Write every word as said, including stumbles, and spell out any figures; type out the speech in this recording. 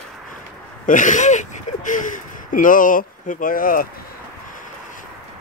No, chyba ja.